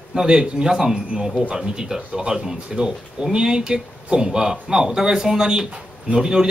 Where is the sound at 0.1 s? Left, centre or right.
Centre.